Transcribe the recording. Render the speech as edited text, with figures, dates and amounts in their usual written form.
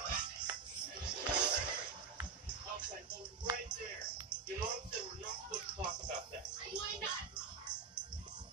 Okay, hold it right there. Your mom said we're not supposed to talk about that. Why not?